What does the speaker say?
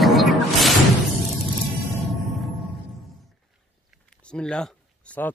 بسم الله والصلاة.